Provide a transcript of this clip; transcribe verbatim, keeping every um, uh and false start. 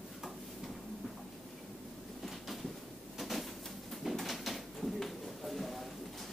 (no speech)